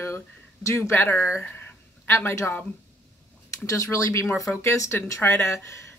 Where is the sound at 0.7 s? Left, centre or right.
Left.